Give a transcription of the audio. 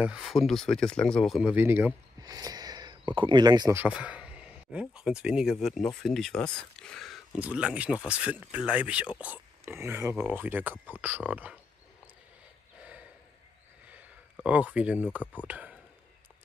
Der Fundus wird jetzt langsam auch immer weniger. Mal gucken, wie lange ich es noch schaffe. Ja, auch wenn es weniger wird, noch finde ich was. Und solange ich noch was finde, bleibe ich auch. Aber auch wieder kaputt, schade. Auch wieder nur kaputt.